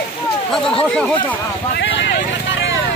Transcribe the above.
Sabar, hosa, hosa.